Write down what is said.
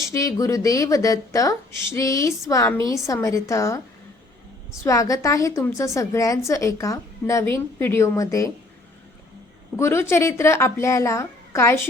श्री गुरुदेव दत्त, श्री स्वामी समर्थ. स्वागत आहे तुमचं सगळ्यांचं एका नवीन व्हिडिओमध्ये. गुरुचरित्र आपल्याला काय?